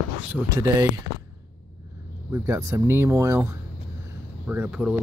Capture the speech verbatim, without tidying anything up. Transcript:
So today we've got some neem oil. We're gonna put a little